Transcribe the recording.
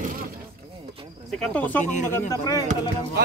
Si Katusok ang maganda, pre. Talagang.